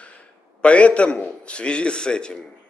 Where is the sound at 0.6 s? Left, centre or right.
Left.